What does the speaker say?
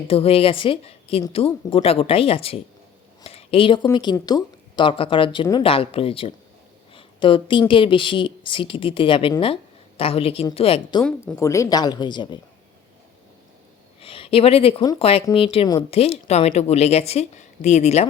সেদ্ধ হয়ে গেছে, কিন্তু গোটা গোটাই আছে। এই রকমই কিন্তু তড়কা করার জন্য ডাল প্রয়োজন। তো তিনটের বেশি সিটি দিতে যাবেন না, তাহলে কিন্তু একদম গলে ডাল হয়ে যাবে। এবারে দেখুন কয়েক মিনিটের মধ্যে টমেটো গলে গেছে, দিয়ে দিলাম।